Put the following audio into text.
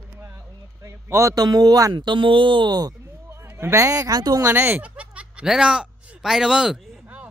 Ô, tô mu ăn, tô mu. Bé kháng thung ăn ꞌnị. Đấy đó, pay đó bơ.